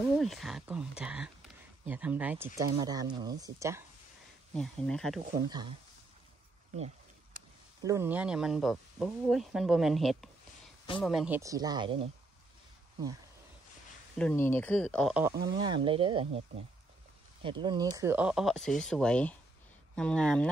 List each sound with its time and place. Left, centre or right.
0.2 s speech: centre
4.6 s speech: centre
5.5 s speech: centre
7.8 s speech: centre
14.1 s speech: centre
15.6 s speech: centre